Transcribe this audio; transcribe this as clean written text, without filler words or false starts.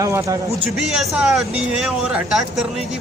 कुछ भी ऐसा नहीं है और अटैक करने की।